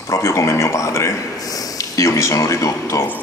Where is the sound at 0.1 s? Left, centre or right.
Left.